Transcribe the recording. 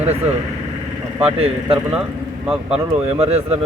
Congress party తరఫున మాకు పనులు ఎమర్జెన్సీలో.